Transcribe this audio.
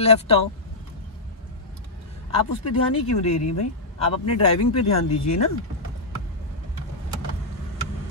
Left आओ। आप उस पर ध्यान ही क्यों दे रही हैं भाई? आप अपने ड्राइविंग पे ध्यान दीजिए ना।